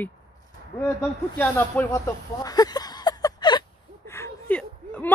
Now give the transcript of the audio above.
Bă, dă-mi cutia înapoi, what the fuck?